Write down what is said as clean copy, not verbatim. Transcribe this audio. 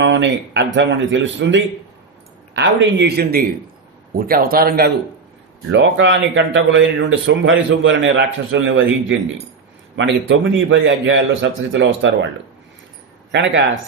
అని అర్థం మనకి తెలుస్తుంది. ఆవిడేం చేసింది? ఒకటి అవతారం కాదు, లోకాని కంటకులైనటువంటి శుంభని శుంభులనే రాక్షసుల్ని వధించింది. మనకి 9, 10 అధ్యాయాల్లో సప్తశతిలో వస్తారు వాళ్ళు. కనుక.